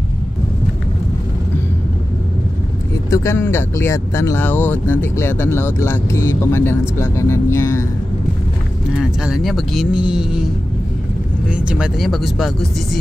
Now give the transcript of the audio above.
Itu kan nggak kelihatan laut, nanti kelihatan laut lagi pemandangan sebelah kanannya. Nah, jalannya begini. Ini jembatannya bagus-bagus di sini.